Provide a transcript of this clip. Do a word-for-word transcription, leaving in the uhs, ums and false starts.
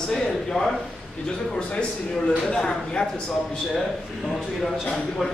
LPI که جزو course های senior level امنیت حساب می‌شه. ما تو ایران چندی.